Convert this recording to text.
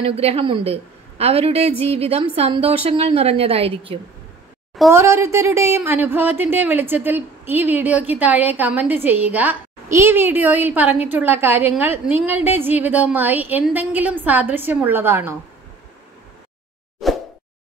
അനുഗ്രഹമുണ്ട്. അവരുടെ ജീവിതം സന്തോഷങ്ങൾ നിറഞ്ഞതായിരിക്കും. ഓരോരുത്തരുടെയും അനുഭവത്തിന്റെ വെളിച്ചത്തിൽ ഈ വീഡിയോയ്ക്ക് താഴെ കമന്റ് ചെയ്യുക. ഈ വീഡിയോയിൽ പറഞ്ഞിട്ടുള്ള കാര്യങ്ങൾ നിങ്ങളുടെ ജീവിതവുമായി എന്തെങ്കിലും സാദൃശ്യമുള്ളതാണോ?